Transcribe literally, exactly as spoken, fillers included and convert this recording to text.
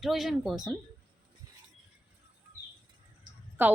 Nitrogen కోసం.